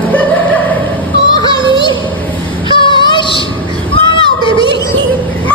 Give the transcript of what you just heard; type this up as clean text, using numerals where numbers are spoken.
Oh, honey. Hush. Mama, baby.